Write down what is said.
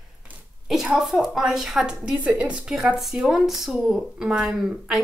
Ich hoffe, euch hat diese Inspiration zu meinem